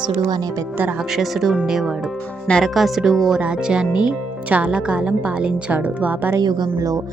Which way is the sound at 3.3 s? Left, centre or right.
Centre.